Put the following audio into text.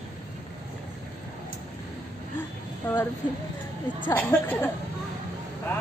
Barbie dicangkul.